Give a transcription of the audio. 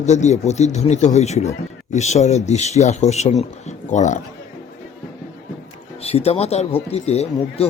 মধ্যে দিয়ে প্রতিধ্বনিত হয়েছিল ঈশ্বরের দৃষ্টি আকর্ষণ করার। সীতামাতার ভক্তিতে মুগ্ধ।